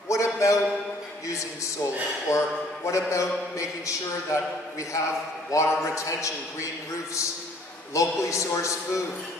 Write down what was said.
What about using solar? Or what about making sure that we have water retention, green roofs, locally sourced food?